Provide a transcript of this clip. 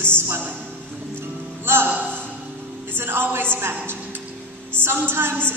Swelling. Love isn't always magic. Sometimes.